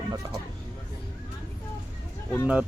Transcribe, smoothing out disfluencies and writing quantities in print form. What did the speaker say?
ওড়নাটা হবে, ওড়নার।